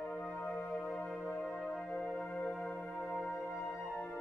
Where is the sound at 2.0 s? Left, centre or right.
Centre.